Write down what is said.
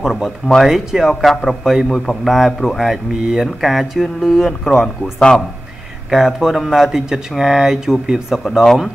របរថ្មីជាឱកាសប្រពៃមួយផងដែរ ព្រោះអាចមានការជឿនលឿនគ្រាន់គួរសម។ ការធ្វើដំណើរទីជិតឆ្ងាយជួបភាពសុខដុម។